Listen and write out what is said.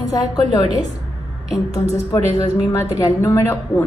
De colores, entonces por eso es mi material número 1.